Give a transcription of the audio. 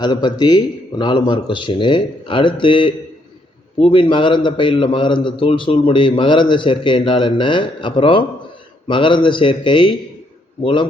அதை பற்றி 4 mark question. அடுத்து பூவின் மகரந்த பையில் உள்ள மகரந்த தூள் சூழ்முடி மகரந்த சேர்க்கை என்றால் என்ன? அப்புறம் மகரந்த சேர்க்கை மூலம்.